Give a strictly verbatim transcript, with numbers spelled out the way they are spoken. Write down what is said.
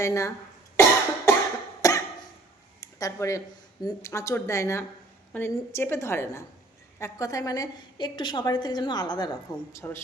না, তারপরে আঁচড় দেয় না, মানে চেপে ধরে না। এক কথায় মানে একটু সবার থেকে যেন আলাদা রকম।